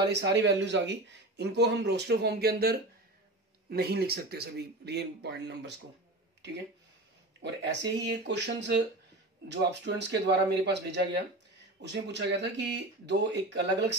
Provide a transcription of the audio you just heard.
वाली सारी वैल्यूज आ गई, इनको हम रोस्टर फॉर्म के अंदर नहीं लिख सकते सभी real point numbers को, ठीक है। और ऐसे ही एक क्वेश्चंस जो आप स्टूडेंट्स के द्वारा मेरे पास भेजा गया, उसमें पूछा गया था कि दो एक अलग अलग।